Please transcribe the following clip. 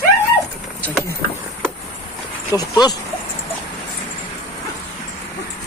Çekil. Dur dur.